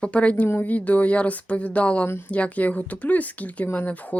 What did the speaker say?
В попередньому відео я розповідала, як я його топлю і скільки в мене входить.